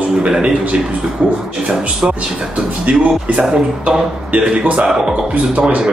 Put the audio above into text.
Une nouvelle année, donc j'ai plus de cours, je vais faire du sport, je vais faire d'autres vidéos et ça prend du temps. Et avec les cours, ça va prendre encore plus de temps et j'aimerais